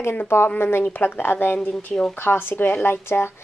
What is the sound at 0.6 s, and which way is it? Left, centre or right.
Speech, left.